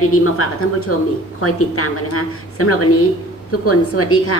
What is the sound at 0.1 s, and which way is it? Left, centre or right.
A woman's voice, left.